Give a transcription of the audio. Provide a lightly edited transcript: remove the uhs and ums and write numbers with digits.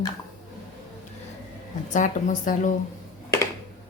ચાટ મસાલો.